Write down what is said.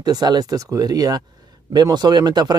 Sale esta escudería. Vemos obviamente a Frank.